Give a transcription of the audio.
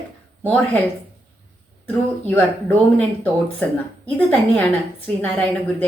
More health through your dominant thoughts എന്ന്. ഇത് തന്നെയാണ് ശ്രീനാരായണ ഗുരുദേവൻ.